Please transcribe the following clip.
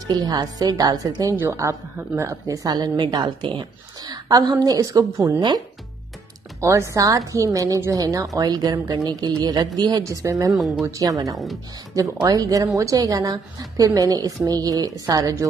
के लिहाज से डाल सकते हैं जो आप अपने सालन में डालते हैं। अब हमने इसको भूनना है और साथ ही मैंने जो है ना ऑयल गर्म करने के लिए रख दिया है जिसमें मैं मंगोचियाँ बनाऊंगी। जब ऑयल गर्म हो जाएगा ना फिर मैंने इसमें ये सारा जो